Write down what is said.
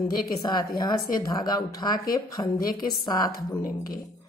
फंदे के साथ यहाँ से धागा उठा के फंदे के साथ बुनेंगे।